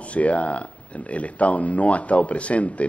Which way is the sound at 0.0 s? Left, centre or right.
Left.